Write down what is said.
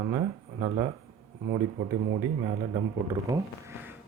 நம்ம நல்லா மூடி போட்டு மூடி மேலே டம் போட்டிருக்கோம்.